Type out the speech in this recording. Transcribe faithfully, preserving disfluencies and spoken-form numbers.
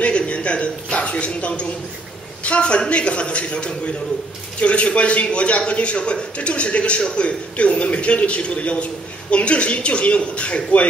那个年代的大学生当中，他反那个反倒是一条正规的路，就是去关心国家、关心社会，这正是这个社会对我们每天都提出的要求。我们正是因就是因为我们太乖。